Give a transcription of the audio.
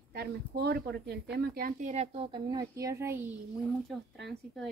Estar mejor, porque el tema que antes era todo camino de tierra y muy muchos tránsitos.